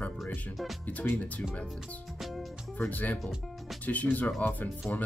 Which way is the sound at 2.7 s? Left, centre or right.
Left.